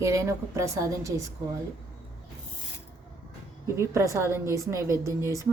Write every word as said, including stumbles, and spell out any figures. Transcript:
ఏదైనా ఒక ప్రసాదం చేసుకోవాలి. ఇవి ప్రసాదం చేసి నైవేద్యం చేసి.